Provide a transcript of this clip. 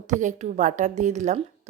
থেকে একটু বাটার দিয়ে দিলাম।